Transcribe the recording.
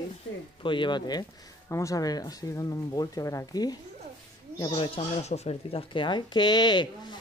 Pues llévate, ¿eh? Vamos a ver, así dando un voltio a ver aquí. Y aprovechando las ofertitas que hay. ¿Qué?